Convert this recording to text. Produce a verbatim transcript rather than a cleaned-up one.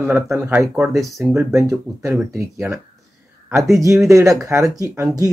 നടത്താൻ ഹൈക്കോടതി single bench ഉത്തരവിട്ടിരിക്കുകയാണ്. അതിജീവിതയുടെ ഹർജി അംഗീ.